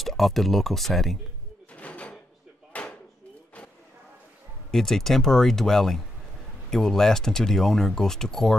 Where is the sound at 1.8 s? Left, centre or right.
Centre.